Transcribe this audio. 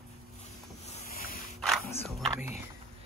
So let me